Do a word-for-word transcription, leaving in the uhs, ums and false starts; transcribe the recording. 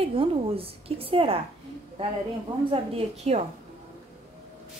Pegando, Rose. O que que será? Galerinha, vamos abrir aqui, ó.